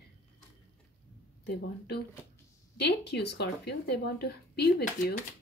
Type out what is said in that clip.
They want to date you, Scorpio. They want to be with you.